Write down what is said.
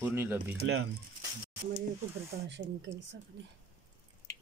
पूरी नहीं लब्भी। खले। मरे को बर्दाश्त नहीं करी सकने।